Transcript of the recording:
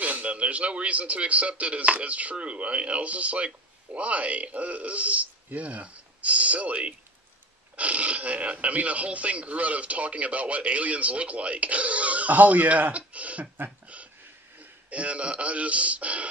In them. There's no reason to accept it as true. I was just like, why? This is silly. I mean, the whole thing grew out of talking about what aliens look like. Oh, yeah. And I just...